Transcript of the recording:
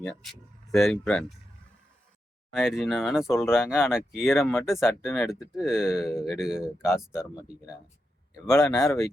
சரிங்க ஃப்ரெண்ட்ஸ். ஆயிடுச்சுன்னா வேணால் சொல்கிறாங்க. ஆனால் கீரை மட்டும் சட்டுன்னு எடுத்துகிட்டு காசு தர மாட்டேங்கிறாங்க. எவ்வளோ நேரம் வெயிட்.